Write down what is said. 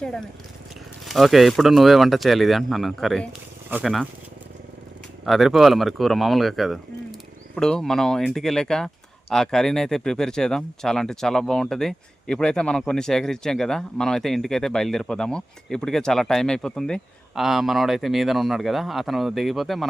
చేయడమే. ఓకే, ఇప్పుడు నువ్వే వంట చేయాలి ఇది అంటున్నాను కర్రీ, ఓకేనా? అదిరిపోవాలి మరి కూర, మామూలుగా కాదు. ఇప్పుడు మనం ఇంటికి వెళ్ళాక ఆ కర్రీని అయితే ప్రిపేర్ చేద్దాం. చాలా అంటే చాలా బాగుంటుంది. ఇప్పుడైతే మనం కొన్ని సేకరించాం కదా, మనం అయితే ఇంటికైతే బయలుదేరిపోదాము. ఇప్పటికే చాలా టైం అయిపోతుంది. మనోడైతే మీదన ఉన్నాడు కదా, అతను దిగిపోతే మనం.